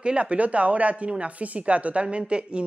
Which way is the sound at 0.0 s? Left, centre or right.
Right.